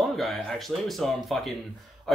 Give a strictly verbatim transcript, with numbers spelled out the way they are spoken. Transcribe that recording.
Long ago, actually. We saw him fucking.